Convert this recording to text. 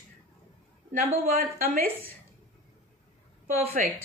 Number 1, amiss, perfect.